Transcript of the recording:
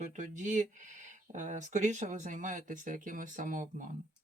То тоді скоріше ви займаєтеся якимось самообманом.